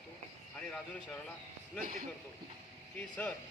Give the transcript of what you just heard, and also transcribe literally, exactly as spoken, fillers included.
आणि राजुरी शहराला विनंती करतो की सर.